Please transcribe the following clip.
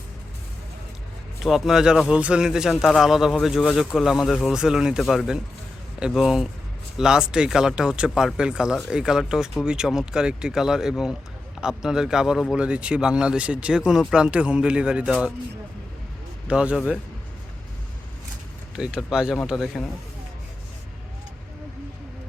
তো আপনারা যারা হোলসেল নিতে চান, তারা আলাদাভাবে যোগাযোগ করলে আমাদের হোলসেলও নিতে পারবেন। এবং লাস্ট এই কালারটা হচ্ছে পার্পেল কালার। এই কালারটাও খুবই চমৎকার একটি কালার। এবং আপনাদেরকে আবারও বলে দিচ্ছি, বাংলাদেশের যে কোনো প্রান্তে হোম ডেলিভারি দেওয়া যাবে। তো এটার পায়জামাটা দেখে নাও।